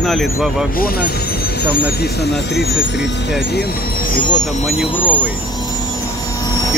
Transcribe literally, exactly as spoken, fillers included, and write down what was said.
Два вагона, там написано тридцать тридцать один, и вот он маневровый.